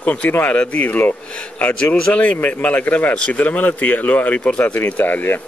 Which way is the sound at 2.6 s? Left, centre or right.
Left.